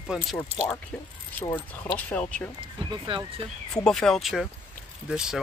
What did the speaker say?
Op een soort parkje, een soort grasveldje. Voetbalveldje. Voetbalveldje. Dus we